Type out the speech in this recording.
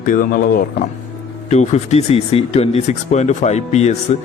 കിട്ടിയതെന്നുള്ളത് ഓർക്കണം. 250 cc, 26.5 PS.